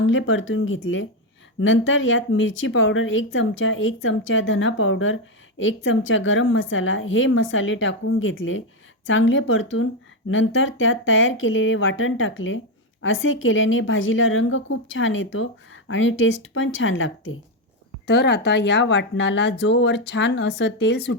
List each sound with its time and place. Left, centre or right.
0.0 s speech: left
18.0 s speech: left